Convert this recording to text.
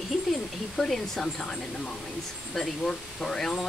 He put in some time in the mines, but he worked for Illinois.